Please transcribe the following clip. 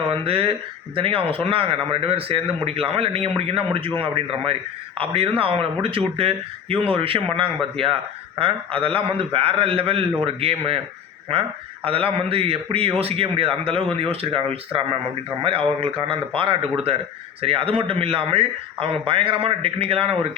வந்து இத்தனைக்கும் அவங்க சொன்னாங்க, நம்ம ரெண்டு பேரும் சேர்ந்து முடிக்கலாமா, இல்லை நீங்கள் முடிக்கணும்னா முடிச்சுக்கோங்க அப்படின்ற மாதிரி. அப்படி இருந்து அவங்கள முடிச்சு விட்டு இவங்க ஒரு விஷயம் பண்ணாங்க பார்த்தியா, அதெல்லாம் வந்து வேறு லெவல் ஒரு கேமு. அதெல்லாம் வந்து எப்படி யோசிக்கவே முடியாது, அந்த அளவுக்கு வந்து யோசிச்சிருக்காங்க விசித்ரா மேம் அப்படின்ற மாதிரி அவங்களுக்கான அந்த பாராட்டு கொடுத்தாரு. சரி, அது மட்டும் இல்லாமல் அவங்க பயங்கரமான டெக்னிக்கலான ஒரு